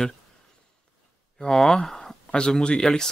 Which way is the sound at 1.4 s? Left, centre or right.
Centre.